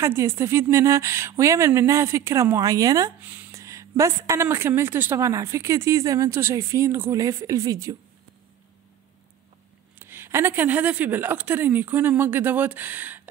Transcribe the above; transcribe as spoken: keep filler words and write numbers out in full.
حد يستفيد منها ويعمل منها فكرة معينة. بس أنا ما كملتش طبعا على الفكرة دي زي ما أنتم شايفين غلاف الفيديو. أنا كان هدفي بالاكتر ان يكون المج دوت.